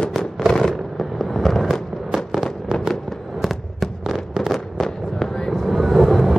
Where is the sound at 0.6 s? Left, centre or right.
Centre.